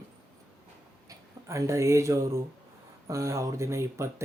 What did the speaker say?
Under age ಅವರು, ಅವ್ರದ್ದು ಇನ್ನೂ 25.